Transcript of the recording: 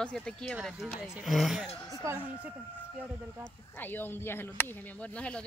Los siete quiebres, dice. Siete quiebres, dice. ¿Y cuáles son los siete quiebres del gato? Ah, yo un día se los dije, mi amor, no se los